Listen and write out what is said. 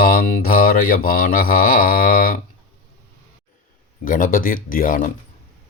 தாரயமானஹ. கணபதி தியானம்.